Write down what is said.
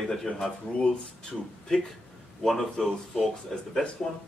That you have rules to pick one of those forks as the best one.